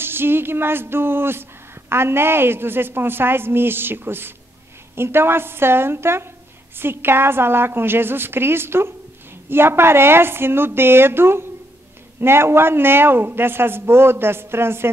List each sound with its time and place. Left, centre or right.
0.0 s a woman's voice: right